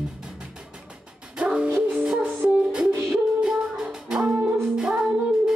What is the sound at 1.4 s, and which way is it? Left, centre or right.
Music, centre.